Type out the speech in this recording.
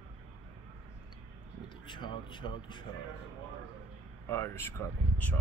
With the chalk, chalk, chalk. Irish carpet chalk.